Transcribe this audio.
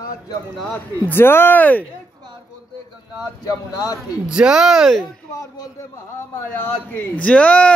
जमुना की जय। एक बार बोलते गंगा जमुना की जय। एक बार बोलते महामाया की जय।